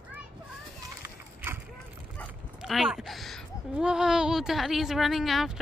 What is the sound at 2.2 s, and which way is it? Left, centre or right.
Speech, centre.